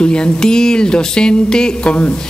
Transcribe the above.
Estudiantil, docente, con